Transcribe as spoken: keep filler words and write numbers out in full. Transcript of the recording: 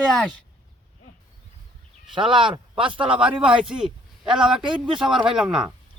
আস। শালার পাঁচতলা বাড়ি বাহাইছি, এলাও একটা ইট বিছাবার পাইলাম না।